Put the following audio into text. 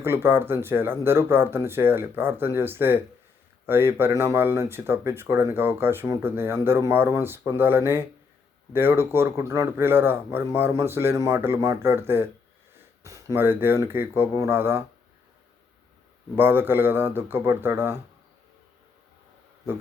ప్రార్థన చేయాలి, అందరూ ప్రార్థన చేయాలి. ప్రార్థన చేస్తే ఈ పరిణామాల నుంచి తప్పించుకోవడానికి అవకాశం ఉంటుంది. అందరూ మారు మనసు పొందాలని దేవుడు కోరుకుంటున్నాడు ప్రియులారా. మరి మారు మనసు లేని మాటలు మాట్లాడితే మరి దేవునికి కోపం రాదా? బాధ కలగదా? దుఃఖపడతాడా?